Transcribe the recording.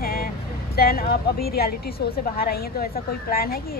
हैं, then आप अभी रियलिटी शो से बाहर आई हैं, तो ऐसा कोई प्लान है कि?